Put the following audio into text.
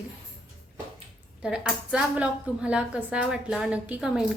तर आजचा ब्लॉग तुम्हाला कसा वाटला नक्की कमेंट.